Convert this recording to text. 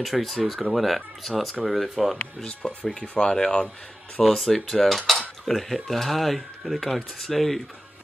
Intrigued to see who's going to win it, so that's going to be really fun. We just put Freaky Friday on to fall asleep to. Gonna hit the hay, gonna go to sleep.